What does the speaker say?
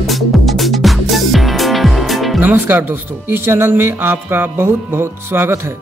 नमस्कार दोस्तों, इस चैनल में आपका बहुत बहुत स्वागत है।